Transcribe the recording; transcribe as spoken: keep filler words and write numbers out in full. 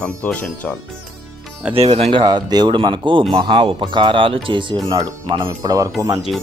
సంతోషించాలి. అదేవిధంగా దేవుడు మనకు మహా ఉపకారాలు చేసి ఉన్నాడు. మనం ఇప్పటివరకు మన జీవితం.